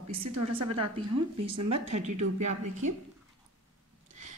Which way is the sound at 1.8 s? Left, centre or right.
Centre.